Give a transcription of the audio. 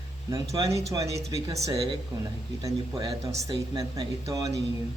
Ng 2023 kasi, kung nakikita niyo po itong statement na ito ni